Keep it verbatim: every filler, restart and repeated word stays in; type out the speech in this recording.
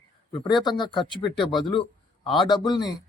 విపరీతంగా ఖర్చు పెట్టే బదులు ఆ డబ్బుల్ని.